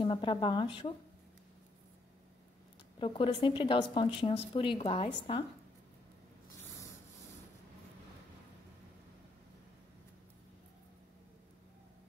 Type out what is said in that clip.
Cima pra baixo. Procura sempre dar os pontinhos por iguais, tá?